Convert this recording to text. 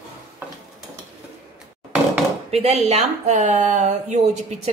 ഇതെല്ലാം യോജിപ്പിച്ച്.